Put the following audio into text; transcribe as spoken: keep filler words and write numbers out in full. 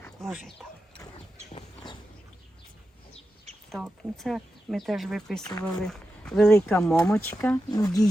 Ложи там. Так, ну це ми теж виписували велика мамочка. Ну, дійсно.